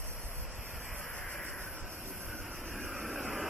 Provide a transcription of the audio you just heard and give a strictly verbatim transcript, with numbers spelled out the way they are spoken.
(no speech)